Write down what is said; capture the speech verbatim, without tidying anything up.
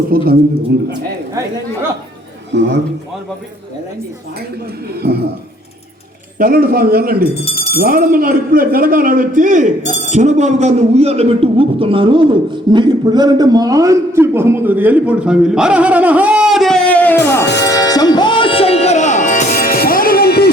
చూద్దాం, ఎందుకు ఉండు. ఆగు. ఆహా. వెళ్ళండి స్వామి, వెళ్ళండి. రాణమ్మ గారు ఇప్పుడే తెలంగాణ వచ్చి చిన్నబాబు గారిని ఉయ్యాల పెట్టి ఊపుతున్నారు. మీరు ఇప్పుడు వెళ్ళాలంటే మంచి బహుమతి. వెళ్ళిపోండి స్వామి, వెళ్ళి. హర హర మహాదేవ శంభో శంకర. పానుగంటి.